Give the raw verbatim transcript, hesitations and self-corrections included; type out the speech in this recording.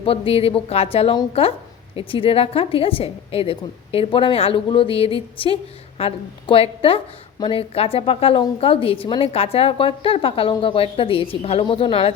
এরপর দিয়ে দেবো কাঁচা লঙ্কা চিড়ে রাখা, ঠিক আছে? এই দেখুন, এরপর আমি আলুগুলো দিয়ে দিচ্ছি, আর কয়েকটা মানে কাঁচা পাকা লঙ্কাও দিয়েছি, মানে কাঁচা কয়েকটা আর পাকা লঙ্কা কয়েকটা দিয়েছি। ভালো মতো নাড়া।